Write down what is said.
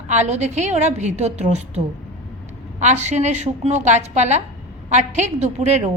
আলো দেখেই ওরা ভীতত্রস্ত। আশ্বিনের শুকনো গাছপালা আর ঠিক দুপুরে রোদ।